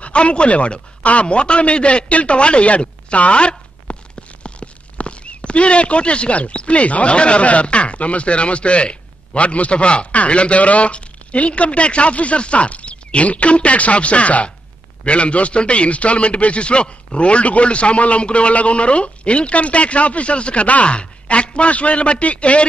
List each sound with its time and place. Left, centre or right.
0.0 s speech: left
1.2 s a man's voice: left